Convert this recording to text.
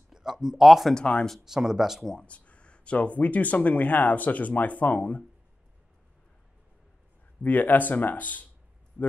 oftentimes some of the best ones. So if we do something we have, such as my phone, via SMS,